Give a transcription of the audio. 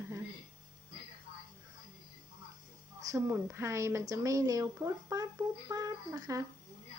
สมุนไพรมันจะไม่เร็วปูดปาดปูดปาดนะคะ